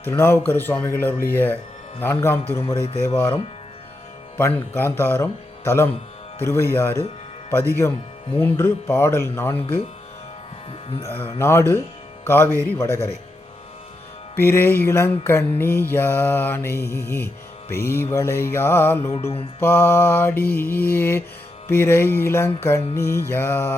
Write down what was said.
திருநாவுக்கரசு சுவாமிகள் அருளிய நான்காம் திருமுறை தேவாரம், பண் காந்தாரம், தலம் திருவையாறு, பதிகம் 3, பாடல் 4, நாடு காவேரி வடகரை. பிறை இளங்கண்ணி யானை பெய்வளையாலொடும் பாடி, பிறை இளங்கண்ணி.